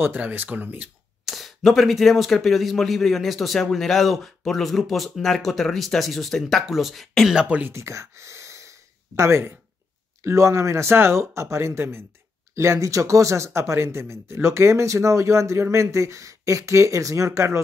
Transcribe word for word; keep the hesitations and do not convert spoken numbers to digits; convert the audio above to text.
Otra vez con lo mismo. No permitiremos que el periodismo libre y honesto sea vulnerado por los grupos narcoterroristas y sus tentáculos en la política. A ver, lo han amenazado aparentemente. Le han dicho cosas aparentemente. Lo que he mencionado yo anteriormente es que el señor Carlos